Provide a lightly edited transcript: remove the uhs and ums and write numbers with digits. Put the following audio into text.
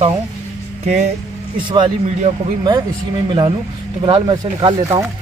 हूँ कि इस वाली मीडिया को भी मैं इसी में मिला लूँ। तो फिलहाल मैं इसे निकाल लेता हूँ।